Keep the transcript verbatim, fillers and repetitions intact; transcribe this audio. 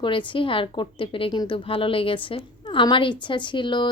করেছি আর করতে পেরে কিন্তু ভালো লেগেছে। আমার ইচ্ছা ছিল।